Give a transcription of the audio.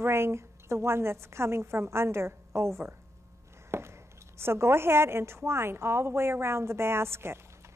Bring the one that's coming from under over. So go ahead and twine all the way around the basket.